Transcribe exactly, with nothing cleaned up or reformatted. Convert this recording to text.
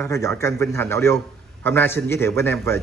Theo dõi kênh Vinh Thành Audio. Hôm nay xin giới thiệu với anh em về.